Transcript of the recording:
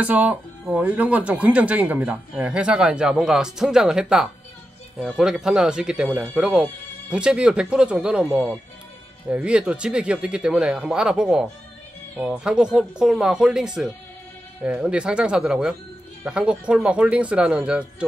그래서 이런 건 좀 긍정적인 겁니다. 예, 회사가 이제 뭔가 성장을 했다. 예, 그렇게 판단할 수 있기 때문에. 그리고 부채 비율 100% 정도는 뭐, 예, 위에 또 지배 기업도 있기 때문에 한번 알아보고, 한국콜마 홀딩스, 예, 근데 상장사더라고요. 한국콜마 홀딩스라는 이제